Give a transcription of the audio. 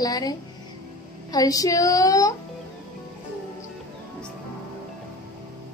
रे हर्षू.